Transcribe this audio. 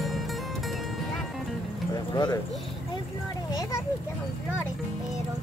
Hay flores. Hay flores, esas sí que son flores, pero.